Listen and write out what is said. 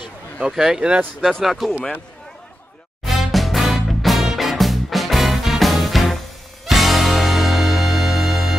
Okay? And that's not cool, man.